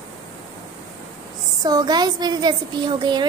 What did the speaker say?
So guys, मेरी recipe हो गई है।